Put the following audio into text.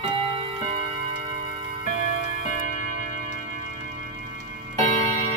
(no speech)